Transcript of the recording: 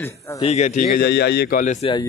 ठीक है, ठीक है, जाइए, आइए कॉलेज से आइए।